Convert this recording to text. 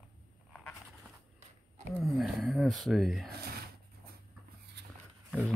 Let's see. There's